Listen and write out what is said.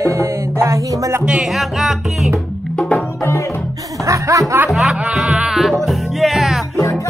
Dahil malaki ang aking Yeah!